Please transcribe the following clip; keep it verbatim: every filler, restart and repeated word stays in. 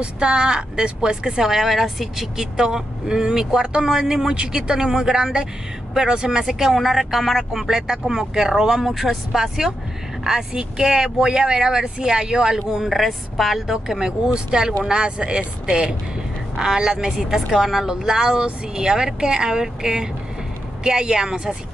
Gusta después que se vaya a ver así chiquito. Mi cuarto no es ni muy chiquito ni muy grande, pero se me hace que una recámara completa como que roba mucho espacio. Así que voy a ver a ver si hallo algún respaldo que me guste, algunas, este, a las mesitas que van a los lados y a ver qué, a ver qué, qué hallamos. Así.